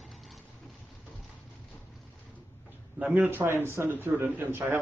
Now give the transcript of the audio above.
And I'm going to try and send it through at an inch. I have